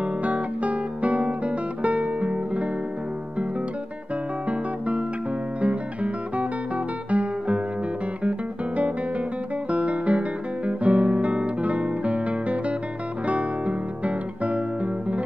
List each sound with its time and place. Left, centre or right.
0.0 s guitar: right
4.5 s music: right
8.2 s guitar: right
13.3 s music: right